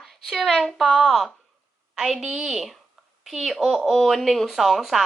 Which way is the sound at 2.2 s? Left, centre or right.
Centre.